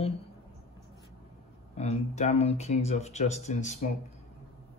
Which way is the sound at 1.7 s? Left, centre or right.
Centre.